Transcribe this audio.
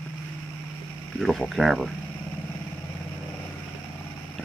Beautiful camper.